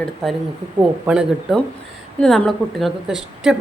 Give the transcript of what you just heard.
എടുത്താലും നിങ്ങൾക്ക് കൂപ്പണ് കിട്ടും. പിന്നെ നമ്മളെ കുട്ടികൾക്കൊക്കെ.